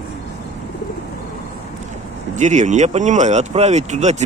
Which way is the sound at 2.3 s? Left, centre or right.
Right.